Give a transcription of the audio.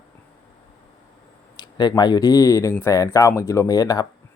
เลขไมล์อยู่ที่190,000กิโลเมตรนะครับ